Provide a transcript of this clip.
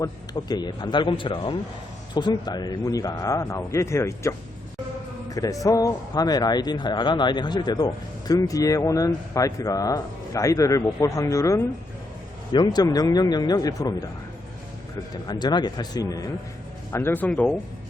어깨에 반달곰처럼 초승달 무늬가 나오게 되어 있죠. 그래서 밤에 라이딩, 야간 라이딩 하실 때도 등 뒤에 오는 바이크가 라이더를 못 볼 확률은 0.00001%입니다. 그렇기 때문에 안전하게 탈 수 있는 안정성도